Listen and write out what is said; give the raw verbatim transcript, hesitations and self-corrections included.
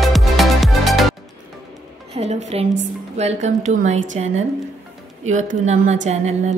Hello friends, welcome to my channel. ಇವತ್ತು ನಮ್ಮ ಚಾನೆಲ್ನಲ್ಲಿ.